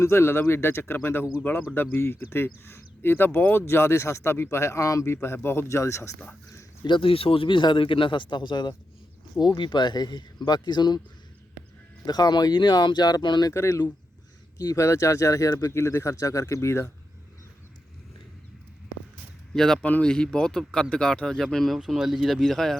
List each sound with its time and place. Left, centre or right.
0.0 s speech: left
6.8 s speech: left
7.4 s speech: left
12.0 s speech: left
13.5 s speech: left
19.5 s speech: centre